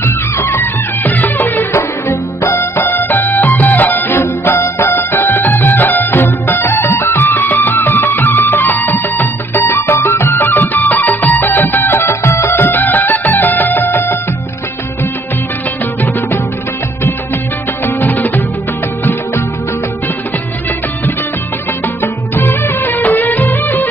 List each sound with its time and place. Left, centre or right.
0.0 s music: left
1.7 s music: left
16.0 s music: left
17.8 s music: left
21.8 s music: left